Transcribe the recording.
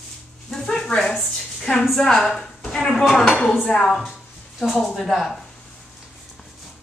The footrest comes up and a bar pulls out to hold it up.